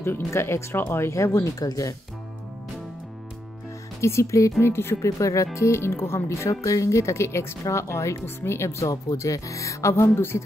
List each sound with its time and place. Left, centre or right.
0.0 s speech: left
4.0 s speech: left
4.6 s speech: left
5.0 s speech: left